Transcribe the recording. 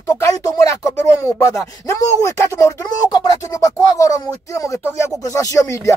Tũkari tũu mũrakomberwo Mombatha, nĩ mũgwĩka tũmaũndũ, nĩ mũgũkombora tũnyũmba kwa goro, mwĩtire mũgĩtũgia gũkũ social media.